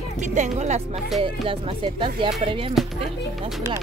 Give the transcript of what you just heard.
Aquí tengo las macetas ya previamente, unas blancas.